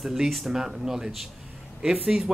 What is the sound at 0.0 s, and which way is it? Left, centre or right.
Speech, centre.